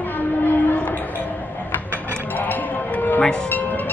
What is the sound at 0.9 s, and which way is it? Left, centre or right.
Music, left.